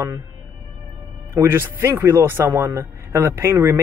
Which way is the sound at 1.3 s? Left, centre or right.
Right.